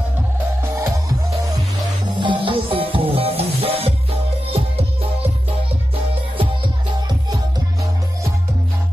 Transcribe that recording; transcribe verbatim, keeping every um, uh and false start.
(no speech)